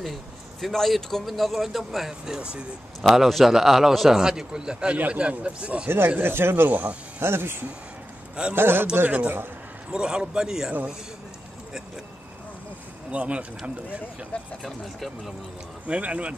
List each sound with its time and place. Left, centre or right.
0.0 s speech: centre
2.2 s a man's voice: centre
3.3 s a man's voice: centre; by 4.9 s right
4.9 s speech: right
5.4 s speech: right
5.9 s speech: right
8.5 s a man's voice: right
8.9 s speech: right
9.8 s speech: right
13.1 s speech: right
14.6 s speech: centre
15.9 s speech: right